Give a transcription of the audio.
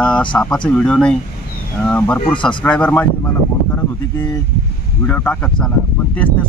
सापाचा video नाही. भरपूर subscriber माझे मला फोन करत होते की व्हिडिओ टाकत चला, पण तेच तेच.